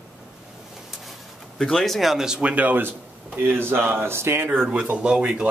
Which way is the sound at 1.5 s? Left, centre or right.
Centre.